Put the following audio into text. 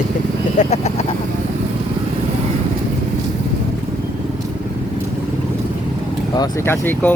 Oh, si Kasiko.